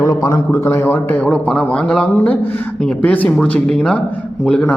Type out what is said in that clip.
எவ்வளோ பணம் கொடுக்கலாம், யார்கிட்ட எவ்வளோ பணம் வாங்கலாம்னு நீங்கள் பேசி முடிச்சுக்கிட்டிங்கன்னா உங்களுக்கு.